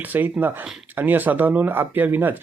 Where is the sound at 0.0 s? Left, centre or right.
Right.